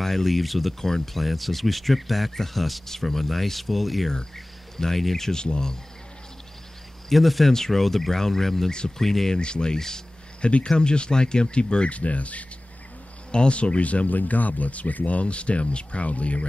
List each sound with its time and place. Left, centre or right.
0.0 s speech: centre
0.7 s speech: centre
5.3 s speech: left
7.1 s speech: centre
7.5 s speech: centre
8.6 s speech: left
9.4 s speech: left
9.8 s speech: centre
10.4 s speech: left
12.0 s speech: left
13.3 s speech: left
14.1 s speech: left